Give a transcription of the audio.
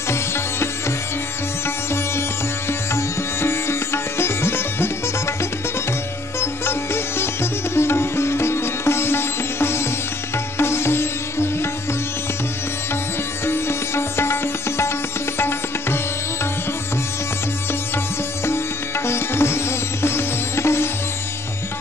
(no speech)